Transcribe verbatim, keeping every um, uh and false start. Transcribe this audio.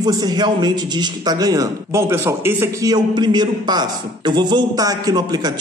Você realmente diz que está ganhando. Bom, pessoal, esse aqui é o primeiro passo. Eu vou voltar aqui no aplicativo.